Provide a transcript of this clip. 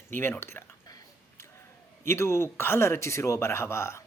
ನೀವೇ ನೋಡ್ತೀರಾ. ಇದು ಕಾಲ ರಚಿಸಿರುವ ಬರಹವಾ?